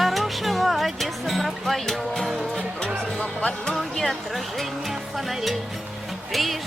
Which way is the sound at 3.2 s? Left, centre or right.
Left.